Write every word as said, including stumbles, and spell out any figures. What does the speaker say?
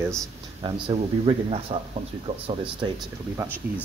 Um, so we'll be rigging that up once we've got solid state. It'll be much easier.